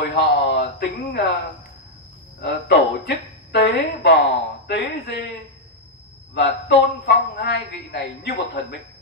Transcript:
Họ tính tổ chức tế bò, tế dê và tôn phong hai vị này như một thần minh.